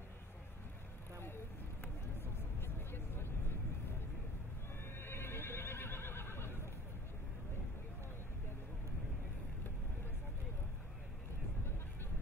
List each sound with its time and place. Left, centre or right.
2.6 s vehicle: left
4.9 s neigh: left